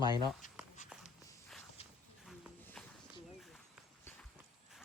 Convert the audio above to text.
ใหม่เนาะ